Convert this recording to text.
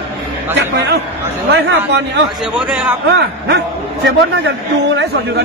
จัดไปเอา105 ปอนด์นี่เอา เสียโบ๊ทด้วยครับ นะเสี่ยโบ๊ทน่าจะดูไลฟ์สดอยู่ตอน